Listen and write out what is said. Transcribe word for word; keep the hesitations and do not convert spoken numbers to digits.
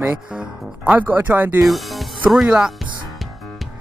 Me. I've got to try and do three laps.